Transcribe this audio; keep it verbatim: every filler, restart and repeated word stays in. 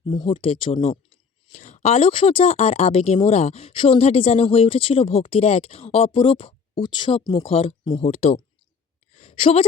মুহূর্তের জন্য। আলোকসজ্জা আর আবেগে মোড়া সন্ধ্যাটি যেন হয়ে উঠেছিল ভক্তির এক অপরূপ উৎসব মুখর মুহূর্ত। শোভাযাত্রা।